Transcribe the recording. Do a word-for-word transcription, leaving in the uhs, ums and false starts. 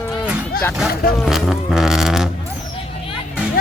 จัดครับ